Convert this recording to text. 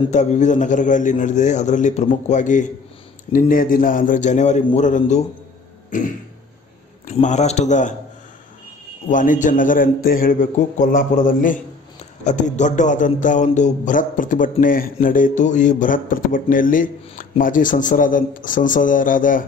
ವಿವಿಧ ನಗರಗಳಲ್ಲಿ ನಡೆದಿದೆ. ಅದರಲ್ಲಿ ಪ್ರಮುಖವಾಗಿ ನಿನ್ನೆಯ ದಿನ ಅಂದರೆ ಜನವರಿ 3ರಂದು ಮಹಾರಾಷ್ಟ್ರದ ವಾಣಿಜ್ಯ ನಗರ ಅಂತ ಹೇಳಬೇಕು, ಕೊಲ್ಹಾಪುರದಲ್ಲಿ ಅತಿ ದೊಡ್ಡವಾದಂಥ ಒಂದು ಬೃಹತ್ ಪ್ರತಿಭಟನೆ ನಡೆಯಿತು. ಈ ಬೃಹತ್ ಪ್ರತಿಭಟನೆಯಲ್ಲಿ ಮಾಜಿ ಸಂಸದರಾದ.